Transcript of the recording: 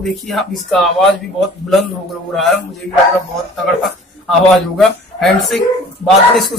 देखिए आप, इसका आवाज भी बहुत बुलंद हो रहा है, मुझे भी लग रहा है बहुत तगड़ा आवाज होगा। हैंडशेक बाद में इसको।